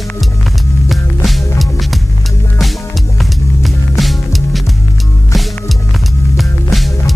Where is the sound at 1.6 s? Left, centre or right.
Centre.